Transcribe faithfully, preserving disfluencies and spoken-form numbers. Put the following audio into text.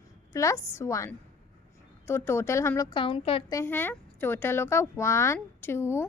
plus one. तो total हम लोग काउंट करते हैं, टोटल होगा one two.